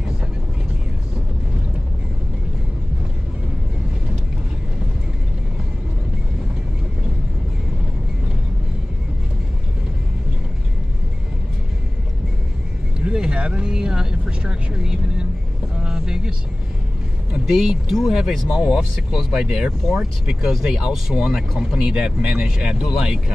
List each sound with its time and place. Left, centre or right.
13.0 s vehicle: centre
15.8 s music: centre
17.5 s speech: centre
21.1 s speech: centre